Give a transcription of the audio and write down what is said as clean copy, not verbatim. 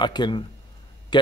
I can get